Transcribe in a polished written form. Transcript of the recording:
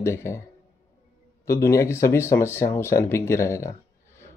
देखें तो दुनिया की सभी समस्याओं से अनभिज्ञ रहेगा।